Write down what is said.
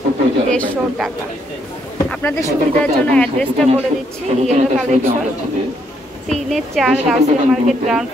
150 টাকা। আপনাদের সুবিধার জন্য অ্যাড্রেসটা বলে দিচ্ছি, yellow collection, 3-4 Gausia market, ground.